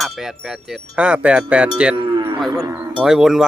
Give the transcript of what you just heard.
5887 5887 ห้อยวน หอยวน.